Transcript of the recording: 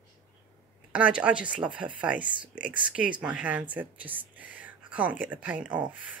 And I just love her face. Excuse my hands, I can't get the paint off.